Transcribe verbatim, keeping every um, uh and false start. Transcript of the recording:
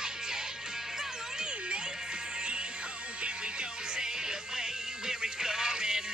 Follow me, mates. Hee-ho, here we go, sail away. We're exploring.